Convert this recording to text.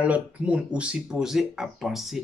lòt moun, ou sipoze ap panse.